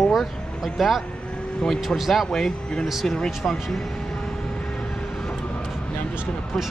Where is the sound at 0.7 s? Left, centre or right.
Centre.